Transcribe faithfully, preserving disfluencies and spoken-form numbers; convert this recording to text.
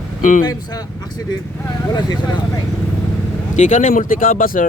Mm. Time sa accident, wala siya sala. Kay kani multicaba, sir.